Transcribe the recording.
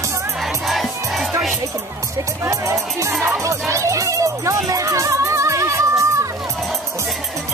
Just start shaking it. Shake it up and down. No, man, just.